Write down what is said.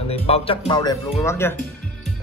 Này bao chắc bao đẹp luôn các bác nha.